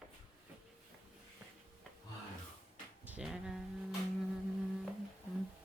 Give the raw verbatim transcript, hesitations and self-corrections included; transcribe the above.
짠.